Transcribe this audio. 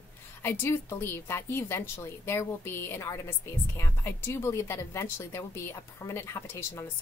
I do believe that eventually there will be an Artemis base camp. I do believe that eventually there will be a permanent habitation on the